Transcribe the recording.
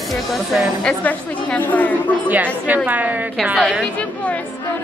Glisten, especially Campfire Glisten. Yes, It's really Campfire. fun. So if you do chorus, go to